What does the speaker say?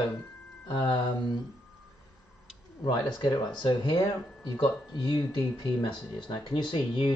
Right, let's get it right. So here you've got UDP messages. Now, can you see